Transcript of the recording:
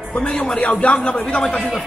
Estoy medio mareado ya, la bebida me está haciendo.